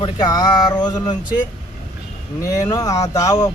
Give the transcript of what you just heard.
ఇప్పటికి ఆ రోజు నుంచి నేను ఆ దావ.